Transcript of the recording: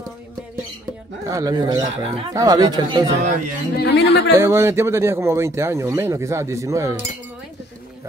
Y medio mayor. Ah, la misma edad, pero estaba bicha entonces. A mí no me preguntan. Bueno, en el tiempo tenías como 20 años, o menos, quizás 19. Como 20 tenía.